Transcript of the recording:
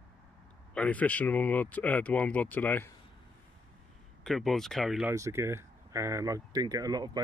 Only fishing the one rod today. Couldn't bother to carry loads of gear, and I didn't get a lot of bait.